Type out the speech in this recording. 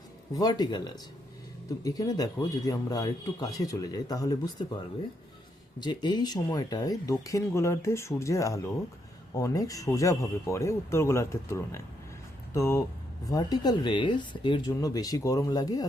Vertical আছে। তো এখানে দেখো, যদি আমরা আরেকটু কাছে চলে যাই, তাহলে বুঝতে পারবে যে এই সময়টায় দক্ষিণ গোলার্ধে সূর্যের আলোক অনেক সোজাভাবে পড়ে উত্তর গোলার্ধের তুলনায়। তো ভার্টিক্যাল রেজ এর জন্য বেশি গরম লাগে। আর